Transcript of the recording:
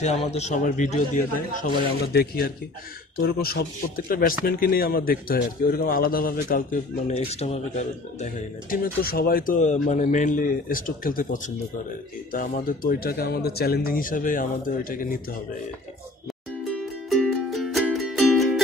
আমাদের সবার ভিডিও দিয়ে দেয়, সবাই আমরা দেখি আর কি। তো ওরকম সব প্রত্যেকটা ব্যাটসম্যানকে নিয়ে আমরা দেখতে হয় আর কি, ওরকম আলাদাভাবে কাউকে মানে এক্সট্রাভাবে কারো দেখাই না। টিমে তো সবাই তো মানে মেইনলি স্ট্রোক খেলতে পছন্দ করে আর কি। তা আমাদের তো ওইটাকে আমাদের চ্যালেঞ্জিং হিসাবে আমাদের ওইটাকে নিতে হবে আর কি।